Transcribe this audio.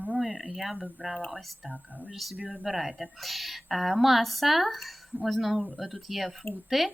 Я вибрала ось так, а ви вже собі вибираєте. Маса, ось знову тут є фути.